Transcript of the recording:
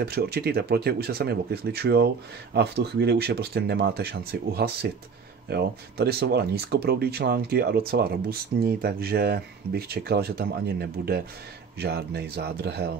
Při určitý teplotě už se sami okysličujou a v tu chvíli už je prostě nemáte šanci uhasit. Jo? Tady jsou ale nízkoproudý články a docela robustní, takže bych čekal, že tam ani nebude žádný zádrhel.